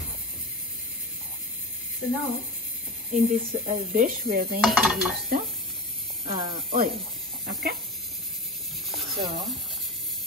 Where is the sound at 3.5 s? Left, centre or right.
Right.